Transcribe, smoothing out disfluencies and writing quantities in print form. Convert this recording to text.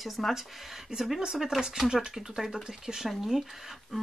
Znać. I zrobimy sobie teraz książeczki tutaj do tych kieszeni.